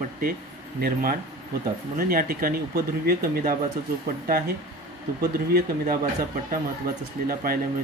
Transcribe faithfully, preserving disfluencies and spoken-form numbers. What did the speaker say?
पट्टे निर्माण होतात. म्हणून या ठिकाणी उपध्रुवीय कमी दाबाचा जो पट्टा आहे तो उपध्रुवीय कमी दाबाचा पट्टा महत्त्वाचा असलेला पाहायला मिळतो.